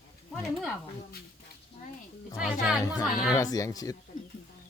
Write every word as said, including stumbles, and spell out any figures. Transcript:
ว่าในเมื่อบ่ ไม่ อ๋อใช่ ใช่เมื่อหน่อย ไม่ว่าเสียงชิด ตอนนี้คุณป้า